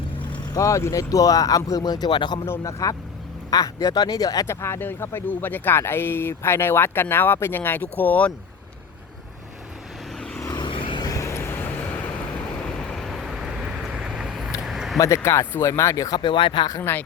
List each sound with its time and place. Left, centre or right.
0.5 s speech: left
2.5 s speech: left
3.5 s speech: left
4.4 s speech: left
10.4 s vehicle: left
10.7 s vehicle: left
11.0 s vehicle: left
12.5 s vehicle: centre
14.6 s a sound: centre
14.9 s speech: left
16.1 s speech: left
16.9 s speech: left